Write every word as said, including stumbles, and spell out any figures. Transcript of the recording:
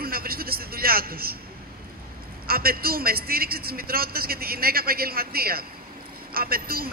Να βρίσκονται στη δουλειά τους. Απαιτούμε στήριξη της μητρότητας για τη γυναίκα επαγγελματία. Απαιτούμε